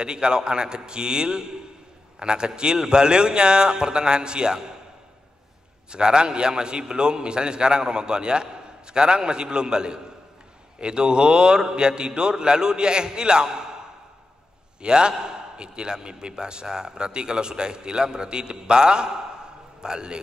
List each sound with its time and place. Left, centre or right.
0.0 s a man's voice: right
5.9 s a man's voice: right
14.8 s a man's voice: right